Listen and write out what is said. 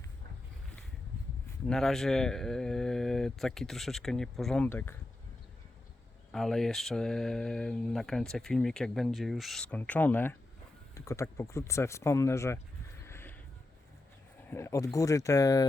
Na razie taki troszeczkę nieporządek, ale jeszcze nakręcę filmik, jak będzie już skończone. Tylko tak pokrótce wspomnę, że od góry te